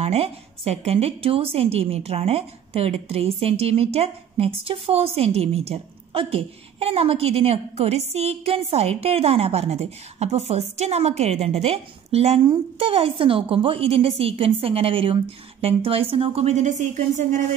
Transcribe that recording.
ആണ്, second 2 centimetre ആണ്, third 3 centimetre, next 4 centimetre. Okay, ഇനി നമുക്ക് ഇതിനൊക്കെ ഒരു സീക്വൻസ് ആയിട്ട് എഴുതാനാണ് പറഞ്ഞത്. അപ്പോൾ ഫസ്റ്റ് നമുക്ക് എഴുതേണ്ടത് ലെങ്ത് വൈസ് നോക്കുമ്പോൾ ഇതിന്റെ സീക്വൻസ് എങ്ങനെ വരും? ലെങ്ത് വൈസ് നോക്കുമ്പോൾ ഇതിന്റെ സീക്വൻസ് എങ്ങനെ വരും?